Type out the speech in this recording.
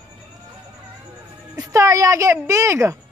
Star, you get big.